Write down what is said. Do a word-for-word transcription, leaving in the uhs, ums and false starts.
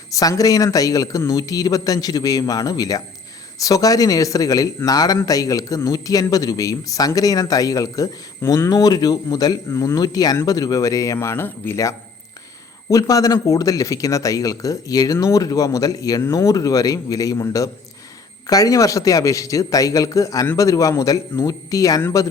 സങ്കരയിനം തൈകൾക്ക് നൂറ്റി ഇരുപത്തഞ്ച് രൂപയുമാണ് വില. സ്വകാര്യ നഴ്സറികളിൽ നാടൻ തൈകൾക്ക് നൂറ്റി അൻപത് രൂപയും സങ്കരയിനം തൈകൾക്ക് മുന്നൂറ് രൂപ മുതൽ മുന്നൂറ്റി അൻപത് രൂപ വരെയുമാണ് വില. ഉൽപാദനം കൂടുതൽ ലഭിക്കുന്ന തൈകൾക്ക് എഴുന്നൂറ് രൂപ മുതൽ എണ്ണൂറ് രൂപ വരെയും വിലയുമുണ്ട്. കഴിഞ്ഞ വർഷത്തെ അപേക്ഷിച്ച് തൈകൾക്ക് അൻപത് രൂപ മുതൽ നൂറ്റി അൻപത്.